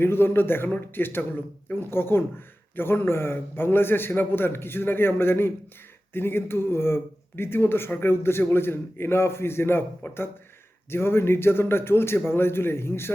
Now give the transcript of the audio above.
মেরুদণ্ড দেখানোর চেষ্টা করলো। এবং কখন? যখন বাংলাদেশের সেনাপ্রধান কিছুদিন আগেই আমরা জানি তিনি কিন্তু রীতিমতো সরকারের উদ্দেশ্যে বলেছিলেন enough is enough, অর্থাৎ যেভাবে নির্যাতনটা চলছে বাংলাদেশ জুড়ে, হিংসা।